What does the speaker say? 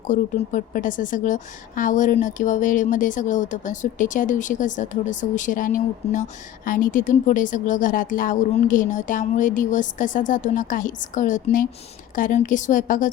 उठून पटपट असं सगळं आवरणं किंवा वेळेमध्ये सगळं होतं. पण सुट्टीच्या दिवशी कसं थोडंसं उशिराने उठणं आणि तिथून पुढे सगळं घरातलं आवरून घेणं, त्यामुळे दिवस कसा जातो ना काहीच कळत नाही. कारण की स्वयंपाकच.